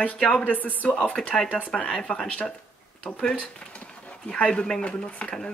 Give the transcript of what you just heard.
Ich glaube, das ist so aufgeteilt, dass man einfach anstatt doppelt die halbe Menge benutzen kann.